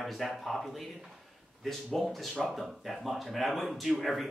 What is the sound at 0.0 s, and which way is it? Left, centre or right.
Speech, centre.